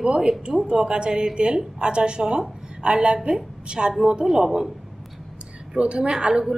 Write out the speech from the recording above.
একটু টক আচারের তেল আচার সহ, আর লাগবে স্বাদ মতো লবণ। প্রথমে আলুগুলো।